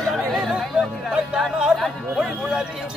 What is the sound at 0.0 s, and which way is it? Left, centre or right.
Music, centre.